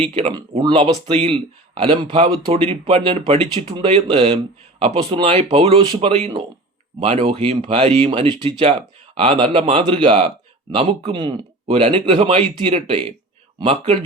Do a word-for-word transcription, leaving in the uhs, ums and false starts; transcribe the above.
ണം. ഉള്ള അവസ്ഥയിൽ അലംഭാവത്തോടിരിപ്പാൻ ഞാൻ പഠിച്ചിട്ടുണ്ട് എന്ന് അപ്പസ്തലനായ പൗലോസ് പറയുന്നു. മാനോഹയും ഭാര്യയും അനുഷ്ഠിച്ച ആ നല്ല മാതൃക നമുക്കും ഒരനുഗ്രഹമായി തീരട്ടെ. മക്കൾ.